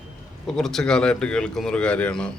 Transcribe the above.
ഇപ്പോൾ കുറച്ച് കാലമായിട്ട് കേൾക്കുന്നൊരു കാര്യമാണ്.